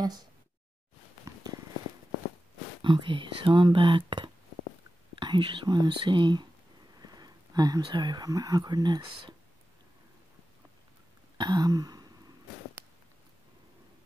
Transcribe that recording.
Yes. Okay, so I'm back. I just want to say I am sorry for my awkwardness.